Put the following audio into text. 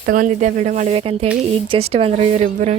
ತಗೊಂಡಿದ್ದೆ ವಿಡಿಯೋ ಮಾಡ್ಬೇಕಂತ ಹೇಳಿ. ಈಗ ಜಸ್ಟ್ ಬಂದರು ಇವರಿಬ್ಬರು.